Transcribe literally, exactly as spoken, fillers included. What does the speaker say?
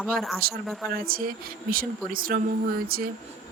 আবার আসার ব্যাপার আছে, ভীষণ পরিশ্রমও হয়েছে।